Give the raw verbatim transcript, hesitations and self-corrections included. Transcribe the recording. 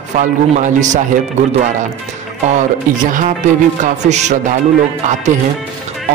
फाल्गु माली साहिब गुरुद्वारा, और यहाँ पे भी काफ़ी श्रद्धालु लोग आते हैं।